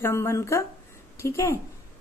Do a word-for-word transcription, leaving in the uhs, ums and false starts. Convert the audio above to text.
Term one का, ठीक है।